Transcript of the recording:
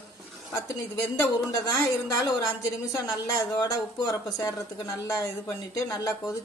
10 இது வெந்த உருண்டை தான் இருந்தாலும் ஒரு 5 நிமிஷம் நல்லா இதோட உப்பு உரப்பு சேர்றதுக்கு நல்லா இது பண்ணிவிட்டு நல்லா கொதி.